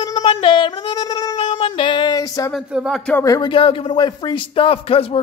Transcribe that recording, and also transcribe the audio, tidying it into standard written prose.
Monday, 7th of October. Here we go, giving away free stuff because we're